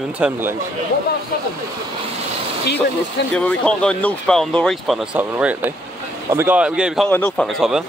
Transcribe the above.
Even Thameslink. What about Southern? Even yeah, but we can't go northbound or eastbound on Southern, really. And we can't go northbound on Southern.